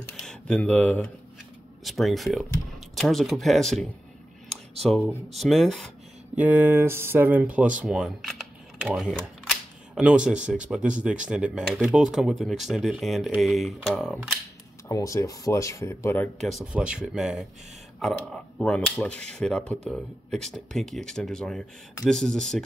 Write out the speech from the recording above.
Than the Springfield. In terms of capacity, so Smith, yes, 7 plus 1 on here. I know it says 6, but this is the extended mag. They both come with an extended and a, I won't say a flush fit, but I guess a flush fit mag. I don't run the flush fit. I put the pinky extenders on here. This is a 6.